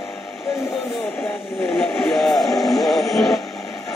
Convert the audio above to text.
Δεν τον έκανε να πιάνω.